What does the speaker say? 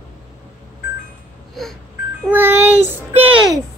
What is this?